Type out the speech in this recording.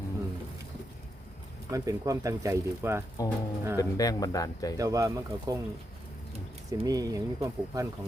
มันเป็นความตั้งใจดีกว่า อ๋อเป็นแรงบันดาลใจ แต่ว่ามันก็คงสิมีอหย่างมีความผูกพันของ